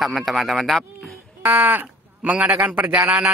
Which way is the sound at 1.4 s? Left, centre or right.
Right.